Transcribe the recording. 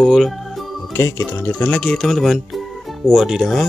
Oke, kita lanjutkan lagi teman-teman. Wadidaw.